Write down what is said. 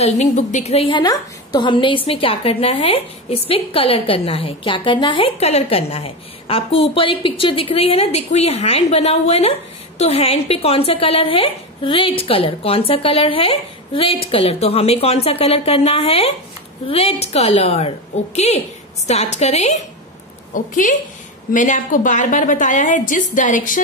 Colouring book दिख रही है ना, तो हमने इसमें क्या करना है, इसमें कलर करना है। क्या करना है? कलर करना है। आपको ऊपर एक पिक्चर दिख रही है ना, देखो ये हैंड बना हुआ है ना, तो हैंड पे कौन सा कलर है? Red colour. कौन सा कलर है? Red colour. तो हमें कौन सा कलर करना है? Red colour. Okay, start करें। ओके, मैंने आपको बार बार बताया है जिस डायरेक्शन।